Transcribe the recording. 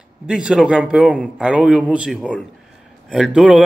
Díselo, campeón, Aloyo Music Hall. El duro.